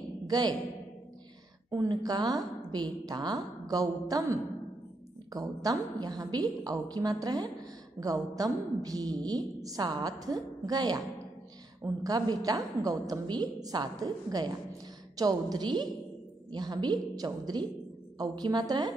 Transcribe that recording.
गए। उनका बेटा गौतम, गौतम यहाँ भी औ की मात्रा है, गौतम भी साथ गया। उनका बेटा गौतम भी साथ गया। चौधरी, यहाँ भी चौधरी औ की मात्रा है।